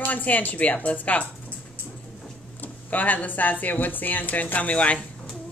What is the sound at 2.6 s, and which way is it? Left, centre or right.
Speech, left.